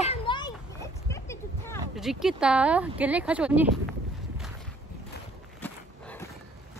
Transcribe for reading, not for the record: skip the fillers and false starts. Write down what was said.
རིག་གི་ད་དགེ་ལེགས་ཁ་ཆོ་ནི།